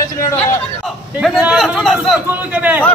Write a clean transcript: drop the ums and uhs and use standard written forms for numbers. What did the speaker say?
మేము ఎక్కడ చూడాలి సార్?